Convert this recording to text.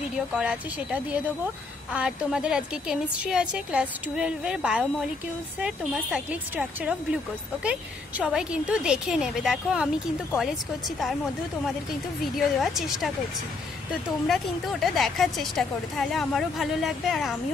Video করা আছে সেটা দিয়ে দেবো। আর তোমাদের আজকে কেমিস্ট্রি আছে ক্লাস 12-এর বায়োমলিকিউলসের তোমার cyclic structure of glucose. Okay, সবাই কিন্তু দেখে নেবে। দেখো আমি কিন্তু কলেজ করছি, তার মধ্যেও তোমাদের কিন্তু ভিডিও দেওয়ার চেষ্টা করছি, তো তোমরা কিন্তু ওটা দেখার চেষ্টা করো, তাহলে আমারও ভালো লাগবে আর আমিও।